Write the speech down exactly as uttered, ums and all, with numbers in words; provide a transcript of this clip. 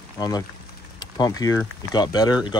On the pump here, it got better. It got